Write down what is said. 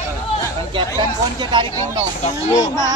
પણ કેપ્ટન કોણ છે તારી ટીમનો?